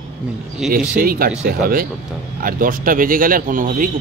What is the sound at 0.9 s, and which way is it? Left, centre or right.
Speech, right.